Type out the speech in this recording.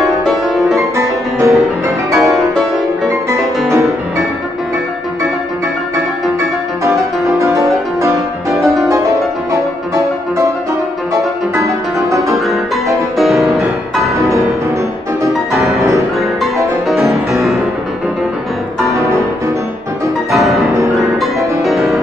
(no speech)